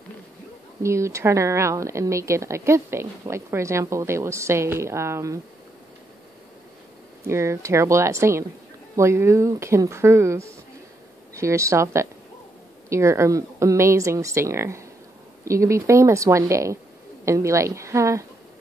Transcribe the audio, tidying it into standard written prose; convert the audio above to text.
You turn it around and make it a good thing. Like, for example, they will say, you're terrible at singing. Well, you can prove to yourself that you're an amazing singer. You can be famous one day and be like, huh.